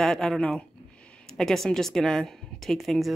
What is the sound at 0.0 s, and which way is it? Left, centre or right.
A woman's voice, centre.